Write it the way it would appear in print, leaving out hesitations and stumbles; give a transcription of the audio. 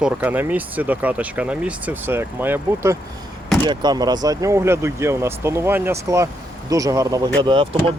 Шторка на місці, докаточка на місці, все як має бути. Є камера заднього огляду, є у нас тонування скла. Дуже гарно виглядає автомобіль.